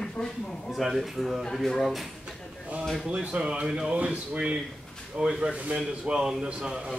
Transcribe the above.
Is that it for the video, Robert? I believe so. I mean, we always recommend as well on this.